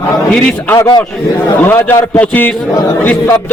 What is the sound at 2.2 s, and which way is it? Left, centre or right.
Speech, left.